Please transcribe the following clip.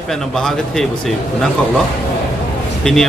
Pen baha kethe pusi nangkoklo. Pini.